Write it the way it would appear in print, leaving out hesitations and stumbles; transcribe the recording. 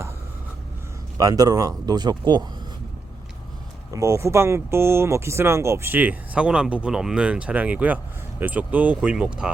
만들어 놓으셨고, 뭐 후방도 뭐 기스난 거 없이 사고 난 부분 없는 차량이고요. 이쪽도 고임목 다.